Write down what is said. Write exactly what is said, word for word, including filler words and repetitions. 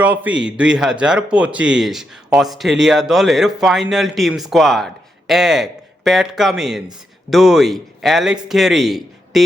Trophy দুই হাজার পঁচিশ অস্ট্রেলিয়া দলের final team squad. এক, প্যাট কামিন্স। দুই, অ্যালেক্স কেরি।